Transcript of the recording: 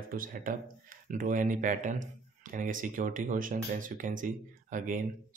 To set up, draw any pattern and get security questions, as you can see again.